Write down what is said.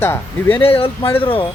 ನೀವೇನೇ ಹೆಲ್ಪ್ ಮಾಡಿದ್ರು.